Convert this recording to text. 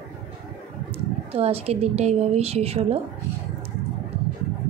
তো আজকের দিনটা এইভাবেই শেষ হলো।